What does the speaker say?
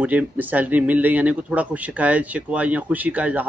मुझे सैलरी मिल रही है, यानी को थोड़ा कुछ शिकायत, शिकवा या खुशी का इजहार।